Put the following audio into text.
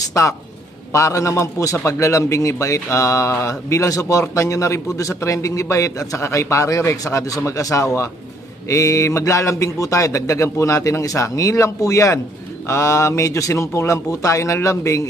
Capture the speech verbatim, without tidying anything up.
Stock para naman po sa paglalambing ni Bait. Ah, bilang suporta nyo na rin po doon sa trending ni Bait at saka kay Pare Rex, saka doon sa mag-asawa, eh maglalambing po tayo, dagdagan po natin ng isa. Ngayon lang po yan. Ah, medyo sinumpong lang po tayo ng lambing.